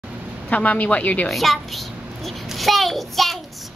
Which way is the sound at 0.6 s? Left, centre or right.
Left.